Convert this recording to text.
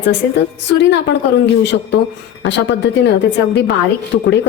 असेल तर सुरीनं आपण करून घेऊ शकतो. अशा पद्धतीनं त्याचे अगदी बारीक तुकडे.